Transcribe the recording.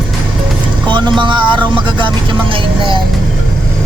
Kung ano mga araw magagamit yung mga egg na yan.